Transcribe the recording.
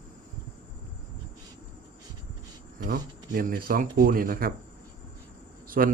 เอาเน้นในสองคู่นี่นะครับ ส่วน